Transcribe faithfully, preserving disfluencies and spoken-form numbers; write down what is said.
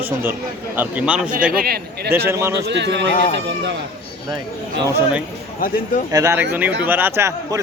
সুন্দর আর কি। মানুষ দেখো, দেশের মানুষ, পৃথিবীর মানুষ। নাই, সমস্যা নাই। এটা আরেকজন ইউটিউবার। আচ্ছা।